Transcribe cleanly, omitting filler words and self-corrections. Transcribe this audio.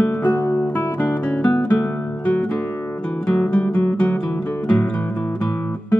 (no speech)